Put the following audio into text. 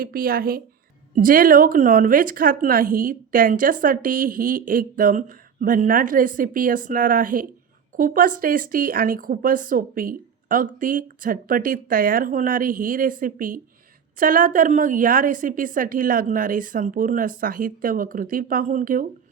Recipe आहे. जे लोक नॉनव्हेज खात नाही त्यांच्यासाठी ही एकदम भन्नाट रेसिपी असणार आहे. खूपच टेस्टी आणि खूपच सोपी, अगदी झटपटीत तयार होणारी ही रेसिपी. चला तर मग या रेसिपीसाठी लागणारे संपूर्ण साहित्य व कृती पाहून घेऊ.